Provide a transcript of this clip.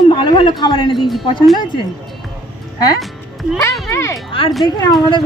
ভালো ভালো খাবার এনে দিয়েছি, পছন্দ হয়েছে? হ্যাঁ। আর দেখে নাও আমাদের।